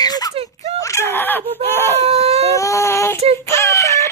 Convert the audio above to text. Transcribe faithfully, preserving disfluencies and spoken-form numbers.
Tickle, baby, tickle.